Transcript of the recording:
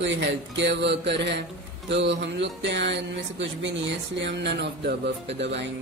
कोई health care worker है। तो हम लोग तो यहाँ इनमें से कुछ भी नहीं है, इसलिए हम none of the above पे दबाएंगे।